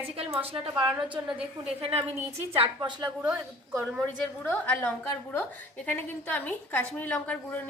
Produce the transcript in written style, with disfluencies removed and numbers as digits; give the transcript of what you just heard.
Magical মশলাটা বানানোর জন্য দেখুন এখানে আমি নিয়েছি চাট মশলা গুঁড়ো, গোলমরিচের গুঁড়ো আর লঙ্কার গুঁড়ো। এখানে কিন্তু আমি কাশ্মীরি লঙ্কার গুঁড়ো।